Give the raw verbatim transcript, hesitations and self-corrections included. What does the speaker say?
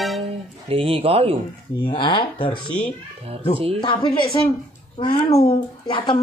Lingi kayu. Iya, eh, Darsi. Darsi. Loh, tapi nek sing nganu, yatem.